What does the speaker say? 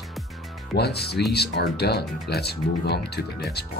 Once these are done, let's move on to the next part.